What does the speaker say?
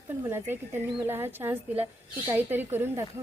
पण म्हणायचं आहे की त्यांनी मला हा चान्स दिला की काहीतरी करून दाखव.